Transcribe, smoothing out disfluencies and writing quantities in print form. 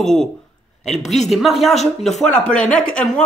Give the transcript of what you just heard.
Gros. Elle brise des mariages. Une fois, elle appelle un mec un mois.